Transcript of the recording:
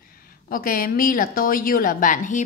Ok, me là tôi, you là bạn, he.